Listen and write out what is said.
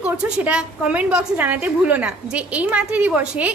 করছো সেটা কমেন্ট বক্সে জানাতে ভুলো না যে এই মাতৃদিবসে।